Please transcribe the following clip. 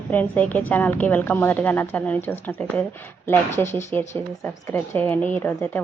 Friends, AK ఛానల్కి welcome. మొదటగా నా ఛానల్ని చూసినట్టయితే లైక్ చేసి, షేర్ చేసి, సబ్స్క్రైబ్ చేయండి. ఈరోజైతే.